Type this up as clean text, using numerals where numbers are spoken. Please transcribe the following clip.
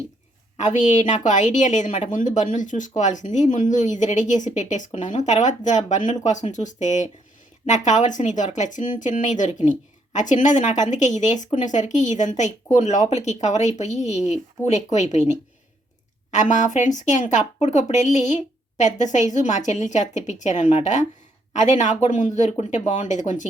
అవి నాకు ఐడియా లేదన్నమాట. ముందు బన్నులు చూసుకోవాల్సింది. ముందు ఇది రెడీ చేసి పెట్టేసుకున్నాను. తర్వాత బన్నుల కోసం చూస్తే నాకు కావాల్సినవి దొరకలే, చిన్న చిన్నవి దొరికినాయి. ఆ చిన్నది నాకు అందుకే ఇది వేసుకునేసరికి ఇదంతా ఎక్కువ లోపలికి కవర్ అయిపోయి పూలు ఎక్కువైపోయినాయి. మా ఫ్రెండ్స్కి ఇంకా అప్పటికప్పుడు వెళ్ళి పెద్ద సైజు మా చెల్లెలు చేత తెప్పించానమాట. అదే నాకు కూడా ముందు దొరుకుంటే బాగుండేది కొంచెం.